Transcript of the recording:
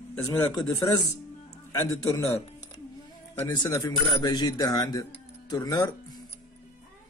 لازم لها queue de fraise عند ال tourneur. راني نستنى في مولاها يجي يداها عند ال tourneur.